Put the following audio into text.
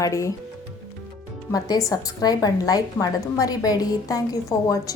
ಮಾಡಿ ಮತ್ತು subscribe and like ಮಾಡೋದು ಮರಿಬೇಡಿ. Thank you for watching.